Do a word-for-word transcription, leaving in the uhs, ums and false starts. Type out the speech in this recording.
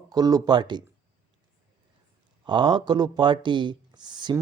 ಕಲ್ಲುಪಾಟಿ. ಆ ಕಲ್ಲುಪಾಟಿ. ಸಿಂಹ.